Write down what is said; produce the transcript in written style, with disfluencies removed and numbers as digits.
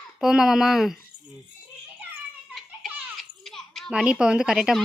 போமா மாமா. மணி இப்போ வந்து கரெக்டாக.